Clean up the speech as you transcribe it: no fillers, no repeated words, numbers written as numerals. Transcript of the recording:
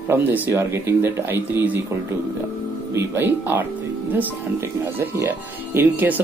From this you are getting that I3 is equal to V by R3. This I am taking as a here. In case